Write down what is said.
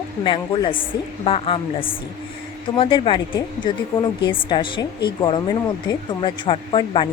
Mango lassi বা আম লাস্সি। তোমাদের বাড়িতে যদি কোনো গেস্ট আসে, এই গরমের মধ্যে তোমরা ঝটপট বানিয়ে